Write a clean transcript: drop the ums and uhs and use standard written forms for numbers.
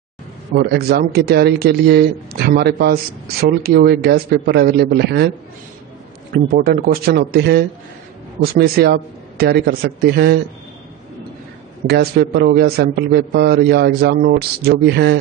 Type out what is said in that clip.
और एग्ज़ाम की तैयारी के लिए हमारे पास सोल्व किए हुए gas paper available हैं। इम्पोर्टेंट क्वेश्चन होते हैं, उसमें से आप तैयारी कर सकते हैं। गैस पेपर हो गया, सैम्पल पेपर या एग्ज़ाम नोट्स जो भी हैं।